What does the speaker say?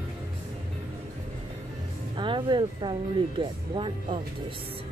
I will probably get one of this.